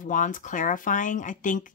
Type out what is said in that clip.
Wands clarifying. I think